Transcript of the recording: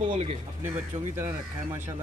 बोल के। अपने बच्चों की तरह रखा है माशाल्लाह।